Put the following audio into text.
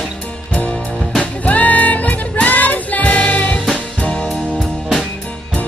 You burn with the brightest flame.